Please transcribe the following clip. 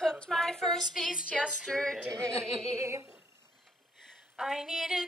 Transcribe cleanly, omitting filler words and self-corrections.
Cooked my first feast yesterday. I needed.